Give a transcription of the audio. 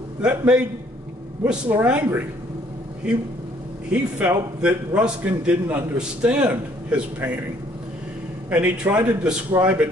That made Whistler angry. He felt that Ruskin didn't understand his painting, and he tried to describe it.